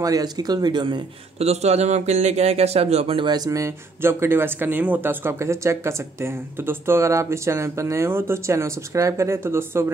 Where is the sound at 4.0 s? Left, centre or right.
Right.